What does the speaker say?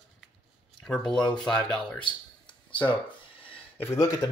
We're below $5. So if we look at the